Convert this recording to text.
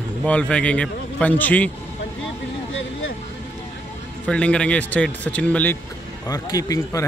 Ball फेंकेंगे पंछी, fielding करेंगे स्टेट सचिन मलिक और कीपिंग पर।